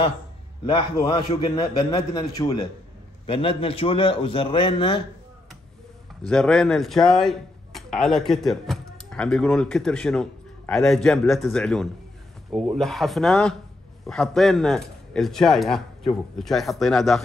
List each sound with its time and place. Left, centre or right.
0.7 s a man's voice: centre
6.2 s a man's voice: centre